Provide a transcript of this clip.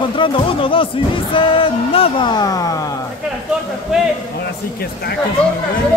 Entrando 1, 2 y dice nada. Ahora sí que está.